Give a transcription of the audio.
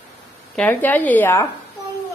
Kẹo trái gì vậy?